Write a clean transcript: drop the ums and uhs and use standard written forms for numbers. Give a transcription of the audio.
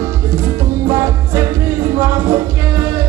Y en su tumba es el mismo amor que.